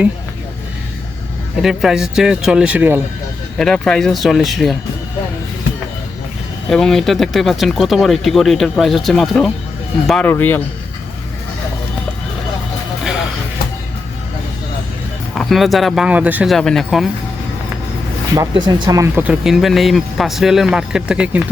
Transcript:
এটার প্রাইস হচ্ছে 40 রিয়াল। এটার প্রাইস হচ্ছে 40 রিয়াল। এবং এটা দেখতে পাচ্ছেন কত বড় একটি ঘড়ি, এটার প্রাইস হচ্ছে মাত্র 12 রিয়াল। আপনারা যারা বাংলাদেশে যাবেন এখন ভাবতেছেন সামানপত্র কিনবেন, এই 5 রিয়ালের মার্কেট থেকে কিন্তু।